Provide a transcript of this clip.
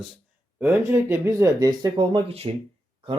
Öncelikle bizlere destek olmak için